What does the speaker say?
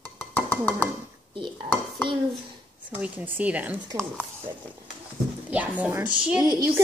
Yeah, it seems so we can see them. Kind of spread them out. Yeah, more. You can.